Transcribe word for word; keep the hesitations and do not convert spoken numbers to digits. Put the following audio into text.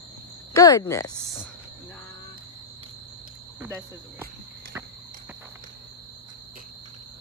Goodness. Nah. This isn't working.